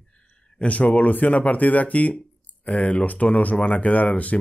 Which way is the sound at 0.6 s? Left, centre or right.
Left.